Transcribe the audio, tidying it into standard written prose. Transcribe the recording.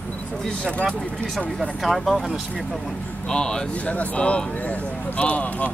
This is a rock tree, so we got a carabao and a smear one. Oh, I see. Oh.